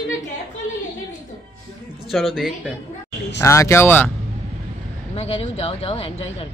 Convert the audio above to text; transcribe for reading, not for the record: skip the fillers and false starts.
चलो देखते हैं। हाँ क्या हुआ? मैं कह रही हूँ जाओ जाओ एंजॉय कर।